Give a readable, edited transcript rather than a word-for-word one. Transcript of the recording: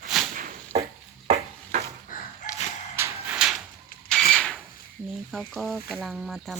นี่เขาก็กำลังมาทำ